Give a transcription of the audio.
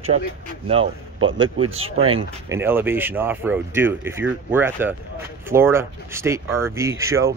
Truck? No, but Liquid Spring and Elevation Offroad do. We're at the Florida State RV Show.